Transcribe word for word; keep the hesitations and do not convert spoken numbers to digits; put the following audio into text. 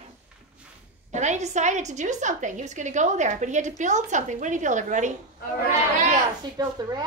And then he decided to do something. He was gonna go there, but he had to build something. What did he build, everybody? A raft. Yes, he built the raft.